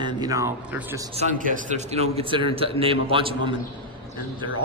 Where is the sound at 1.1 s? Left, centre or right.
Right.